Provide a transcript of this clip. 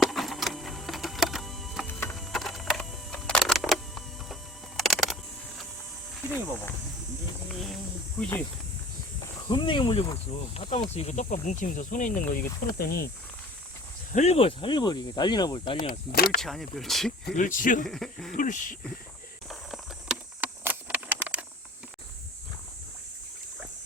피랭이 봐봐. 그지? 겁나게 물려버렸어. 아까 먹어 이거 떡밥 뭉치면서 손에 있는 거 이거 털었더니 살벌 살벌 이게 난리 나버려, 난리 났어. 멸치 아니야, 멸치? 멸치요? 그렇지.